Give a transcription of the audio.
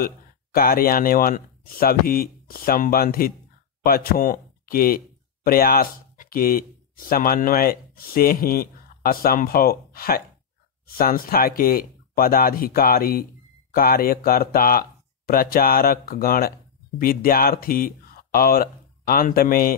कार्यान्वयन सभी संबंधित पक्षों के प्रयास के समन्वय से ही असंभव है। संस्था के पदाधिकारी, कार्यकर्ता, प्रचारकगण, विद्यार्थी और अंत में।